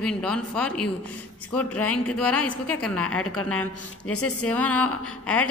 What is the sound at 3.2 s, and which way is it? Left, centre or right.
A woman's voice, left.